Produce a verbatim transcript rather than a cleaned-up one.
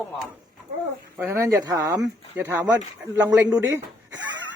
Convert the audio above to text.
เหรอ เพราะฉะนั้นอย่าถาม อย่าถามว่าลองเล็งดูดิ